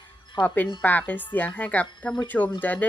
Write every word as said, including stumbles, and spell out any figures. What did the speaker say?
ขอเป็นปากเป็นเสียงให้กับท่านผู้ชมจะได้